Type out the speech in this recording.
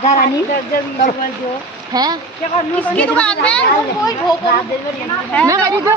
है किसकी दुकान में? मैं।